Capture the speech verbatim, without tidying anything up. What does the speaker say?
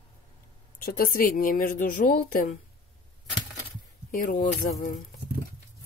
Что-то среднее между желтым и розовым.